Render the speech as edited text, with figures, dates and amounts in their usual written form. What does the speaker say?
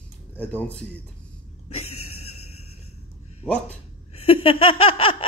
I don't see it. What?